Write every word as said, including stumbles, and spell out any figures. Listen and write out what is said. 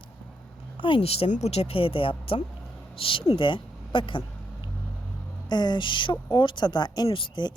Aynı işlemi bu cepheye de yaptım. Şimdi bakın, şu ortada en üstte.